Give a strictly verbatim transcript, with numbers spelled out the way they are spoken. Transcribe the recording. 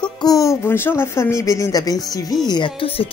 Coucou, bonjour la famille Belinda Ben T V et à tous ceux qui